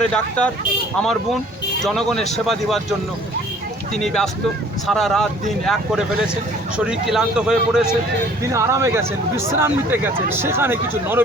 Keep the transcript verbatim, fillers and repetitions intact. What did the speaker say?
Doctor আমার বোন জনগণের সেবা দিবার জন্য তিনি ব্যস্ত, সারা রাত দিন এক করে ফেলেছেন, শরীর ক্লান্ত হয়ে পড়েছে, তিনি আরামে গেছেন, বিশ্রাম নিতে গেছেন। সেখানে কিছু নর।